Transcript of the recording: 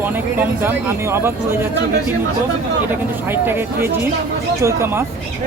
অনেক কম দাম, আমি অবাক হয়ে যাচ্ছি রীতিমতো। এটা কিন্তু 60 টাকা কেজি চৈকা মাছ।